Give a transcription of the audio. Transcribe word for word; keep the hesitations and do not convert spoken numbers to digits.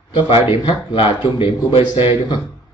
Có phải điểm H là trung điểm của bê xê đúng không?